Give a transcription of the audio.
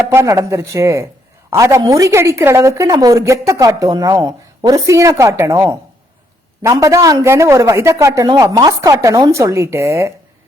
தப்பா நடந்துருச்சு, அதை முறியடிக்கிற அளவுக்கு நம்ம ஒரு கெத்த காட்டணும், ஒரு சீனை காட்டணும், நம்ம தான் அங்கன்னு ஒரு இதை காட்டணும், மாஸ் காட்டணும்னு சொல்லிட்டு.